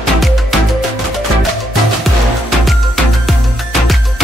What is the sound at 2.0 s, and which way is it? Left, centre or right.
Music, centre.